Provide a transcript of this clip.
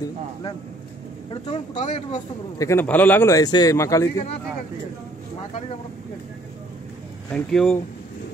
এখানে ভালো লাগলো এসে মা কালীতে? মা কালীর আমরা। Thank you.